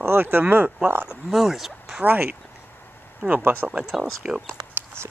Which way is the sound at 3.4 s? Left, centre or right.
Right.